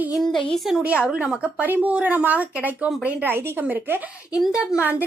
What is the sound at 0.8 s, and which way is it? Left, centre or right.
A woman's voice, centre.